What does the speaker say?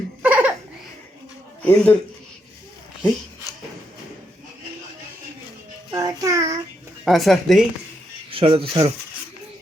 ইন্দুর। এই। আচ্ছা দেখি, সরো তো, সরো।